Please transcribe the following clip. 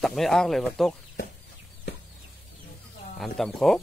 Tak mai ar leh vatawk an tam khawp.